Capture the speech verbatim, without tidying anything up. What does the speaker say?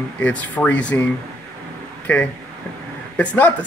It's freezing. Okay. It's not the